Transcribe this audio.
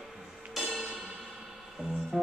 (no speech)